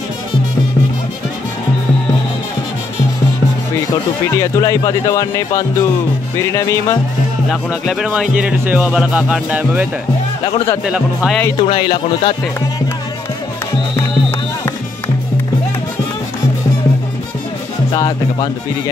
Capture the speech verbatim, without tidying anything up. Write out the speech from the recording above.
කොටු පිටිය තුලයි පතිත වන්නේ පන්දු පිරිනැමීම. ලකුණක් ලැබෙනවා ඉංජිනේරු සේවා බලකා කණ්ඩායම වෙත. ලකුණු තත්ත්වය ලකුණු හයයි තුනයි ලකුණු තත්ත්වය. සාර්ථක පන්දු පිරිගැනීම.